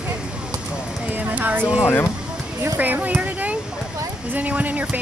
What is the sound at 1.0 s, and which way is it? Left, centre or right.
Speech, right.